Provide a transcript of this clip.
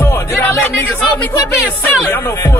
Did I let niggas hold me? Quit being silly. I know full.